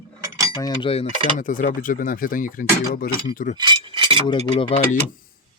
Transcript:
Panie Andrzeju, no chcemy to zrobić, żeby nam się to nie kręciło, bo żeśmy tu uregulowali.